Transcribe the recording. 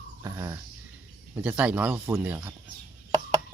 มันจะใส่น้อยกว่าฝุ่นเหลืองครับ